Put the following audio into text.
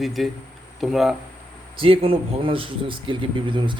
তোমরা যে কোনো ভগ্নাংশ স্কেলকে বিবৃতি।